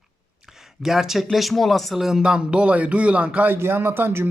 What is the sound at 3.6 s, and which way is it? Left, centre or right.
Speech, right.